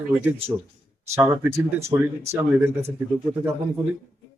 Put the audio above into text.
ঐতিহ্য সারা পৃথিবীতে ছড়িয়ে দিচ্ছে। আমি এদের কাছে কৃতজ্ঞতা জ্ঞাপন করি।